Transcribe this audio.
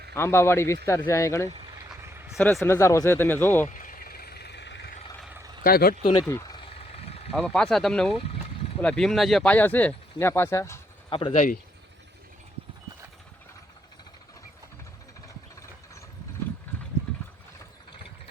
આંબાવાડી વિસ્તાર છે અહીંયા કણે. સરસ નજારો છે, તમે જોવો, કાંઈ ઘટતું નથી. હવે પાછા તમને હું ઓલા ભીમના જે પાયા છે ત્યાં પાછા આપણે જાવી.